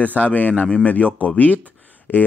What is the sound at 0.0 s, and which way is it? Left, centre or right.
Speech, left.